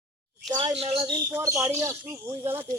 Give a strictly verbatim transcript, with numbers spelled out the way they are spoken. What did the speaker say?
যাই, মেলা দিন পর বাড়ি আসলু, ভুই গেলা।